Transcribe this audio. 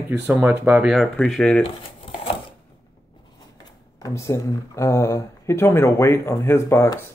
Thank you so much, Bobby. I appreciate it. I'm sitting. He told me to wait on his box.